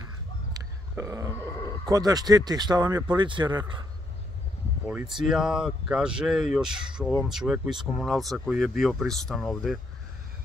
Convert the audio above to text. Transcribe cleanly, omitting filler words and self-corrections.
Ko da štiti, šta vam je policija rekla? Policija kaže još ovom čoveku iz komunalca koji je bio prisutan ovde,